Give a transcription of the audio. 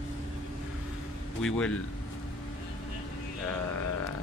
We will.